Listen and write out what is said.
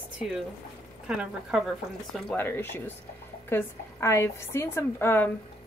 To kind of recover from the swim bladder issues, because I've seen some